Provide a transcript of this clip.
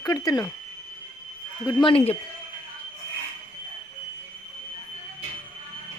కొడుతున్నావు? Good morning చెప్పు.